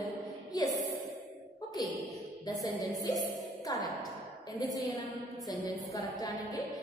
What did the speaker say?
Yes. Okay, the sentence is correct. എന്ത് ചെയ്യണം? Sentence correct ആണെങ്കിൽ